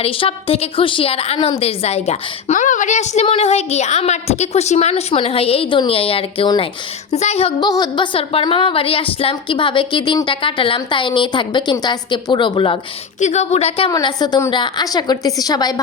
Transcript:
সব থেকে খুশি আর আনন্দের জায়গা। মামা বাড়ি আসলে মনে হয় কি আমার থেকে খুশি মানুষ মনে হয় এই দুনিয়ায় আর কেউ নাই। যাই হোক, বহুত বছর পর মামা বাড়ি আসলাম, কিভাবে কি দিনটা কাটালাম তাই নিয়ে থাকবে কিন্তু আজকে পুরো ব্লগ। কি গো বুড়া, কেমন আছো তোমরা? আশা করতেছি সবাই।